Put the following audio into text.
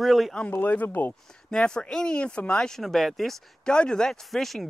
Really unbelievable. Now, for any information about this, go to That's Fishing.